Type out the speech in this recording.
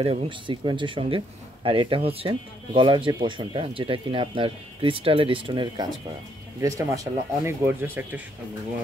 এবং সিকোয়েন্সের সঙ্গে। আর এটা হচ্ছে গলার যে পোর্শনটা, যেটা কিনা আপনার ক্রিস্টালের স্টোনের কাজ করা। ড্রেসটা মাশাআল্লাহ অনেক গর্জিয়াস একটা।